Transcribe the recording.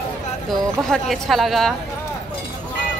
तो बहुत ही अच्छा लगा।